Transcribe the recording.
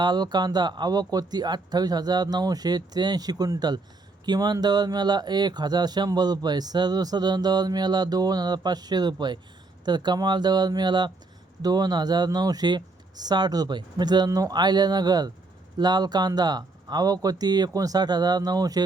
लाल कांदा आवक होती 28,983 क्विंटल. किमान दर मिळाला 1100 रुपये, सर्वसाधारण दर मिळाला 2500 रुपये, तर कमाल दर मिळाला 2960 रुपये. मित्रांनो, अहिल्यानगर लाल कांदा आवक होती 59,900.